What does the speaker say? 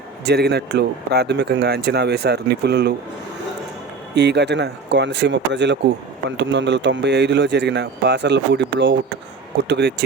జరిగినట్లు ప్రాథమికంగా అంచనా వేశారు నిపుణులు. ఈ ఘటన కోనసీమ ప్రజలకు 1995లో జరిగిన పాశర్లపూడి బ్లోఅవుట్ గుర్తుకు తెచ్చింది.